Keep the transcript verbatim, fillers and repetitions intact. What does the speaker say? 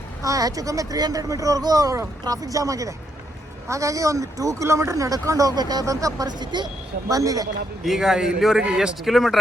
ಹೆಚ್ಚು ಕಮ್ಮಿ three hundred ಮೀಟ್ರ್ವರೆಗೂ traffic jam ಆಗಿದೆ. ಹಾಗಾಗಿ ಒಂದು ಟೂ ಕಿಲೋಮೀಟ್ರ್ ನಡ್ಕೊಂಡು ಹೋಗಬೇಕಾದಂಥ ಪರಿಸ್ಥಿತಿ ಬಂದಿದೆ. ಈಗ ಇಲ್ಲಿವರೆಗೆ ಎಷ್ಟು ಕಿಲೋಮೀಟರ್?